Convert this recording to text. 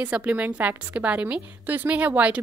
Supplement facts के बारे में। तो इसमें है।